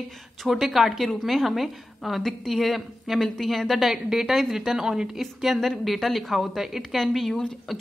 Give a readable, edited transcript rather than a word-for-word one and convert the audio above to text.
छोटे कार्ड के रूप में हमें दिखती है या मिलती है। The data is written on it, इसके अंदर डेटा लिखा होता है। It can be used.